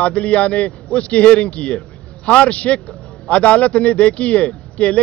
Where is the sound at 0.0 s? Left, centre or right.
Left.